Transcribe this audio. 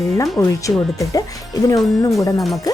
വെള്ളം ഒഴിച്ചു കൊടുത്തിട്ട് ഇതിനെ ഒന്നും കൂടെ നമുക്ക്